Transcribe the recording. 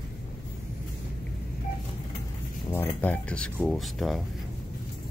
A lot of back to school stuff.